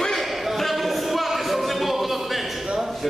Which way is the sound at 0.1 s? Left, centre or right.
Centre.